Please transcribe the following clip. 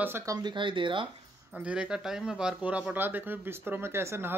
थोड़ा सा कम दिखाई दे रहा, अंधेरे का टाइम है, बाहर कोहरा पड़ रहा है। देखो ये बिस्तरों में कैसे नहा।